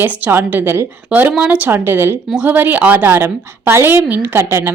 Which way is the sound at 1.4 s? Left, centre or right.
Centre.